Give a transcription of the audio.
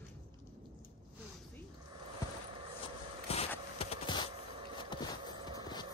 We'll see.